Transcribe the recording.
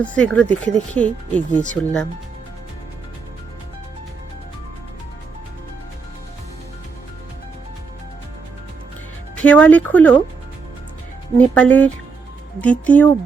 এগুলো দেখে দেখেই এগিয়ে চললাম। ফেওয়া লেক হলো নেপালের দ্বিতীয়